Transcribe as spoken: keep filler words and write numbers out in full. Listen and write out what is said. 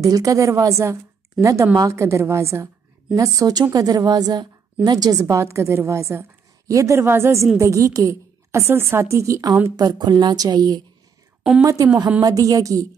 दिल का दरवाज़ा, न दिमाग का दरवाज़ा, न सोचों का दरवाज़ा, न जज्बात का दरवाज़ा। ये दरवाज़ा ज़िंदगी के असल साथी की आमद पर खुलना चाहिए। उम्मत मोहम्मदिया की।